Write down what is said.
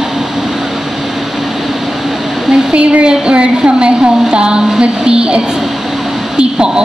My favorite word from my hometown would be its people.